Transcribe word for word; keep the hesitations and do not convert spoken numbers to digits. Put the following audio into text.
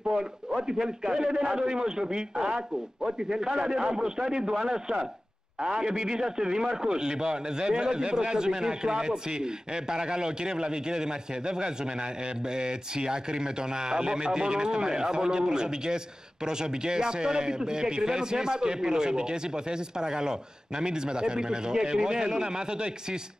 Λοιπόν, ό,τι θέλεις κάνε. Θέλετε να το δημοσιοποιήσω; Άκου, ό,τι θέλεις κάνε. Κάνατε τον προστάτη του Άνασσα. Άκου. Επειδή είσαστε δήμαρχος. Λοιπόν, δεν δε βγάζουμε άκρη έτσι. Ε, παρακαλώ, κύριε Βλαβή, κύριε Δημάρχε, δεν βγάζουμε ένα, ε, έτσι άκρη με το να Απο, λέμε τι έγινε στο παρελθόν και προσωπικές, προσωπικές ε, επιθέσεις και προσωπικές υποθέσεις. Παρακαλώ, να μην τις μεταφέρουμε εδώ. Εγώ θέλω να μάθω το εξής.